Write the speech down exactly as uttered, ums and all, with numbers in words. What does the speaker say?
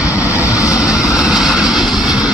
(no speech)